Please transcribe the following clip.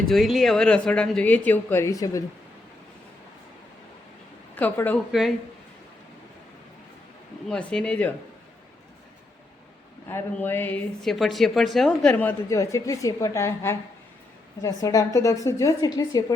જોઈ લઈએ હવે રસોડામાં જોઈએ કેવું કર્યું છે બધું. કપડાં ઉકળાય મશીને જો. આ રૂમમાં શેપટ શેપટ છે હો ઘરમાં તો. જો કેટલી શેપટ આ. હા, રસોડામાં તો દક્ષુ જો કેટલી શેપટ.